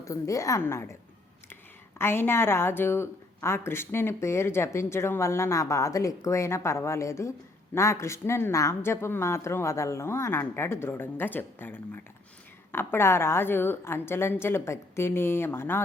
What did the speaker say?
అవుతుంది అన్నాడు. అయినా రాజు ఆ కృష్ణుని పేరు జపించడం వలన నా బాధలు ఎక్కువైనా పర్వాలేదు, నా కృష్ణుని నామజపం మాత్రం వదలను అని అంటాడు, దృఢంగా చెప్తాడనమాట. అప్పుడు ఆ రాజు అంచెలంచెల భక్తిని మనో